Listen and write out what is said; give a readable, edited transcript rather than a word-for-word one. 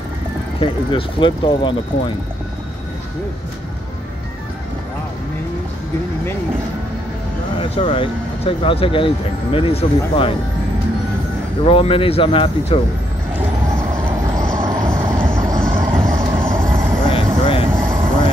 It just flipped over on the coin. That's good. Wow, minis. You get any minis? No, that's all right. I'll take anything. The minis will be fine. They're all minis. I'm happy too. Grand, grand, grand.